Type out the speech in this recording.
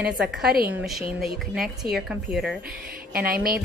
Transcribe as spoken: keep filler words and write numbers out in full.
And it's a cutting machine that you connect to your computer. And I made